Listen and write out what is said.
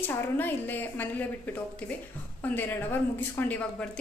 ಚಾರುನ ಇಲ್ಲೇ ಮನೇಲೇ ಬಿಟ್ಬಿಟ್ಟು ಹೋಗ್ತೀವಿ. ಒಂದೆರಡು ಅವರ್ ಮುಗಿಸ್ಕೊಂಡು ಇವಾಗ ಬರ್ತೀವಿ.